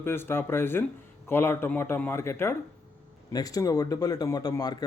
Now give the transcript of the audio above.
Rupees top price in Kolar tomato market. Next ఇంకా Vaddipalli tomato market.